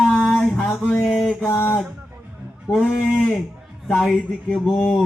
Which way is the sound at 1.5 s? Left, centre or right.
Left.